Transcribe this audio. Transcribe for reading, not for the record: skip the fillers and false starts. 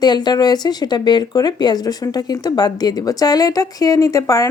তেলটা রয়েছে সেটা বের করে পেঁয়াজ রসুনটা কিন্তু বাদ দিয়ে দিব। চাইলে এটা খেয়ে নিতে পারেন।